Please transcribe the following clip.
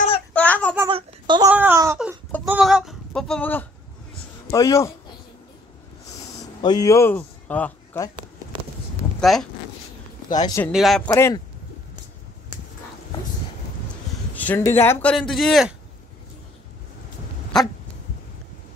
पप्पा बघा, पप्पा बघा, पप्पा बघा, पप्पा बघा. अय्यो अय्यो. हा काय काय काय, शेंडी गायब करेन, शेंडी गायब करेन तुझी. हट.